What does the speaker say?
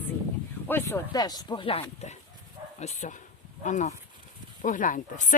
Ось о, теж погляньте. Ось о, воно, погляньте. Все.